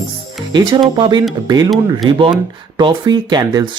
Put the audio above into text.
এছাড়াও পাবেন balloon, ribbon, toffee, candles.